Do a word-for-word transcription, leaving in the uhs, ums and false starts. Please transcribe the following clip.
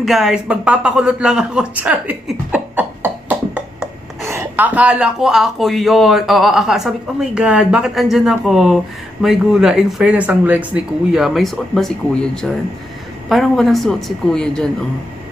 Guys, magpapakulot lang ako, charing. Akala ko ako yon. Oo, akala, sabi ko, oh my God, bakit andyan ako? May gula. In fairness, ang legs ni Kuya. May suot ba si Kuya dyan? Parang walang suot si Kuya dyan, oh.